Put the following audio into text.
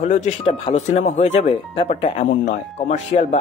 হলেও যে সেটা ভালো সিনেমা হয়ে যাবে ব্যাপারটা এমন নয়। কমার্শিয়াল বা